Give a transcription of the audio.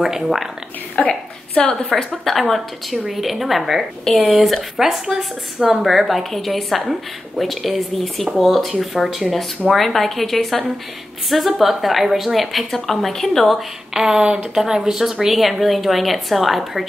A while now. Okay, so the first book that I want to read in November is Restless Slumber by KJ Sutton, which is the sequel to Fortuna Sworn by KJ Sutton. This is a book that I originally picked up on my Kindle, and then I was just reading it and really enjoying it, so I